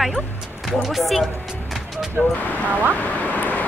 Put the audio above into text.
고고싱! 나와?